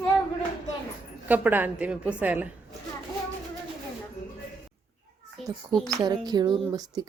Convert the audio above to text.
हे उघडून दे ना. कपडा आणते मी पुसायला. हा, हे उघडून दे ना. आता खूप सारं खेळून मस्ती.